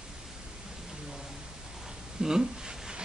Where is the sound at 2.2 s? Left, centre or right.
Centre.